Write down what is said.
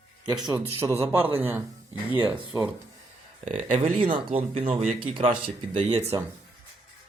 Якщо щодо забарвлення, є сорт Евеліна, клон піновий, який краще піддається.